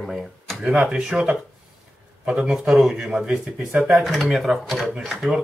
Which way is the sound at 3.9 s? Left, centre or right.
Centre.